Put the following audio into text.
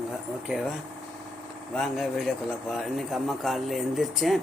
ஓகேவா? வாங்க வீடியோக்குள்ளே போகலாம். இன்றைக்கி அம்மா காலையில் எந்திரிச்சேன்.